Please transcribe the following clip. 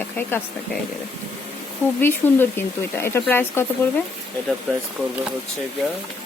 দেখাই কাছ থেকে, এই যে খুবই সুন্দর কিন্তু এটা। এটা প্রাইস কত পড়বে? এটা প্রাইস পড়বে হচ্ছে গিয়া।